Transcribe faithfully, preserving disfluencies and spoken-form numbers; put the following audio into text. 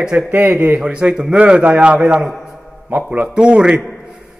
Et keegi oli sõitnud mööda ja vedanud makulatuuri.